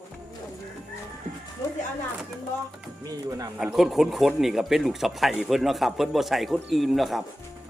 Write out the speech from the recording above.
หนูสิเอาน้ำกินบ่ มีอยู่น้ำ อันคนขนๆนี่ก็เป็นลูกสะใภ้เพิ่นเนาะครับ เพิ่นบ่ใส่คนอื่นเนาะครับ